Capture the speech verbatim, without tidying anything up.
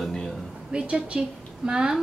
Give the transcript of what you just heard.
Niya. Which cheek, ma'am?